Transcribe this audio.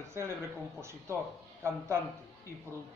El célebre compositor, cantante y productor.